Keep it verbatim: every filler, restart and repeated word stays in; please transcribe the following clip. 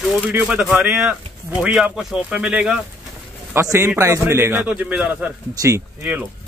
जो वीडियो पे दिखा रहे हैं वही आपको शॉप पे मिलेगा और सेम प्राइस मिलेगा। तो जिम्मेदार है सर। जी। ये लो।